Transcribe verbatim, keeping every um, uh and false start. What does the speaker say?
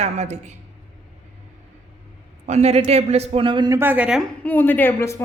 മതി. ഒന്നര ടേബിൾ സ്പൂണിന് പകരം മൂന്ന് ടേബിൾ സ്പൂൺ.